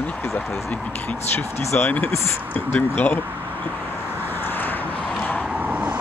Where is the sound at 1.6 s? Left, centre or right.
Left.